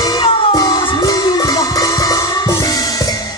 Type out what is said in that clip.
呀，去了。